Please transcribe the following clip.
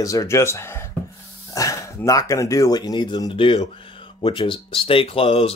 Is they're just not going to do what you need them to do, which is stay closed.